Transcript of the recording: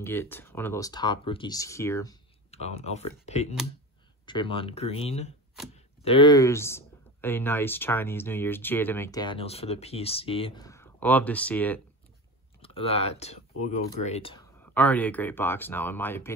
Get one of those top rookies here. Elfrid Payton, Draymond Green. There's a nice Chinese New Year's Jaden McDaniels for the PC. I love to see it. That will go great. Already a great box now, in my opinion.